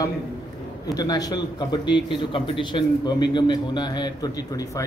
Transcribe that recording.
International kabaddi के जो competition Birmingham में होना है 2025।